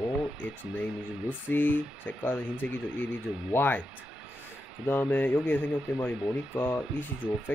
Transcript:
Its name is Lucy. 색깔은 흰색이죠. It is white. 그 다음에 여기에 생략된 말이 뭐니까? It이죠.